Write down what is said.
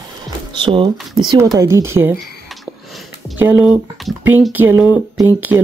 So you see what I did here? Yellow, pink, yellow, pink, yellow.